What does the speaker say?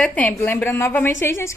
Setembro. Lembrando novamente aí, gente,